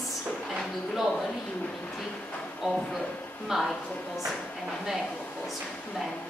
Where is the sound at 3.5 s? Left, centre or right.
Centre.